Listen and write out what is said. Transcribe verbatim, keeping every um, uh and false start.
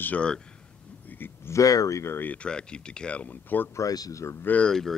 Are very, very attractive to cattlemen. Pork prices are very, very